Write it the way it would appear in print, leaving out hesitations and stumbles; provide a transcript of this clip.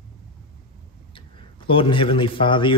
Lord and Heavenly Father, you